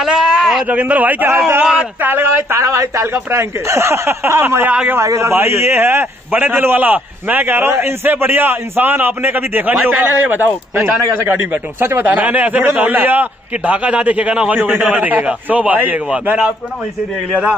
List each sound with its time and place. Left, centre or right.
0.0 s a sound: centre
0.7 s a man's voice: right
2.6 s speech: right
5.0 s a man's voice: right